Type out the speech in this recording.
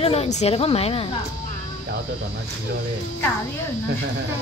Nó xẻ được không máy mà. Cháu tôi toàn nó chỉ lo lên. Cả đi.